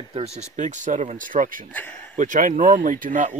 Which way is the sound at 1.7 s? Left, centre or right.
Left.